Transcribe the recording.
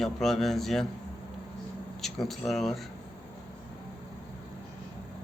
Yaprağa benzeyen çıkıntıları var.